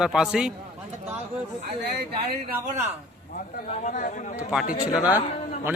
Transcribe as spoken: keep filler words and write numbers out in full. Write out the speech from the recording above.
পাশেই। তো পার্টির ছেলেরা অনেক।